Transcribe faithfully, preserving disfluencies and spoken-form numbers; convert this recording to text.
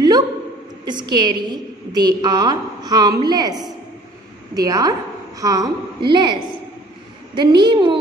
Look scary, they are harmless. They are harmless. The name.